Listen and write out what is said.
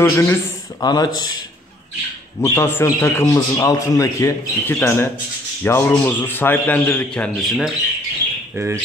Gördüğünüz anaç mutasyon takımımızın altındaki iki tane yavrumuzu sahiplendirdik kendisine.